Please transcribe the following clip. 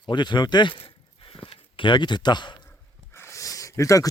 어제 저녁 때 계약이 됐다. 일단 그